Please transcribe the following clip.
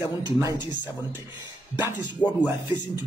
To 1970. That is what we are facing today.